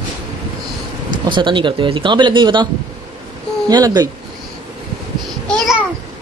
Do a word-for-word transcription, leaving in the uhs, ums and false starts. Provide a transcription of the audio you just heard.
और शैतानी करते हो ऐसी। कहाँ पे लग गई बता? यहाँ लग गई।